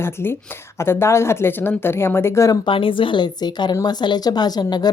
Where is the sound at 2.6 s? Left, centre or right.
Left.